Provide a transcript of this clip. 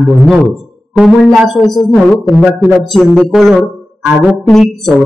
Ambos nodos. ¿Cómo enlazo esos nodos? Tengo aquí la opción de color, hago clic sobre